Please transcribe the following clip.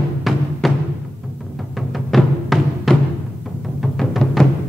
(no speech)